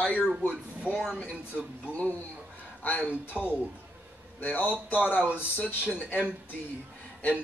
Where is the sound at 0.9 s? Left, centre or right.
Left.